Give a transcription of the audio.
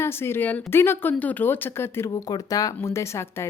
Serial ದಿನಕ್ಕೊಂದು ರೋಚಕ ತಿರುವು ಕೊಡ್ತಾ ಮುಂದೆ ಸಾಗ್ತಾ.